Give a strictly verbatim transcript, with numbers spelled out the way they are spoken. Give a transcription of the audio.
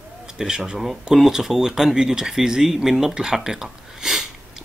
في ال téléchargement. كن متفوقا، فيديو تحفيزي من نبض الحقيقة.